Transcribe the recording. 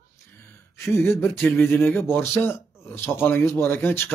Shu yigit bir televideniyega borsa, soqolingiz bor ekan, chiqadi.